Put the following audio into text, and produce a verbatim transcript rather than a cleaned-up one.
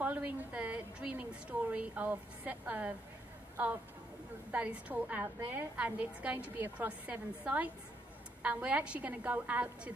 Following the dreaming story of, uh, of that is taught out there, and it's going to be across seven sites, and we're actually going to go out to